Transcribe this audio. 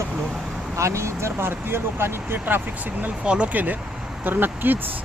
शकलो आणि जर भारतीय लोकांनी ते traffic signal follow केले तर नक्कीच.